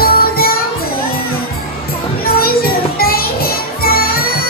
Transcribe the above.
Cô giáo về núi rừng Tây Thiên xa.